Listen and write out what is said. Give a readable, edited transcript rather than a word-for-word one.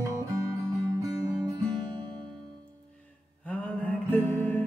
Ale gdy